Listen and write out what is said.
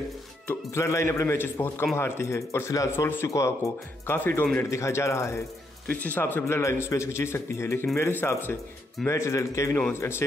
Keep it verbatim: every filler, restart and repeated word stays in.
तो blood line अपने matches बहुत कम हारती है और फिलहाल सोलो सिकोआ को काफ़ी डोमिनेट दिखाया जा रहा है, तो इस हिसाब से ब्लड लाइन इस मैच को जीत सकती है। लेकिन मेरे हिसाब से Matt Riddle, Kevin Owens and.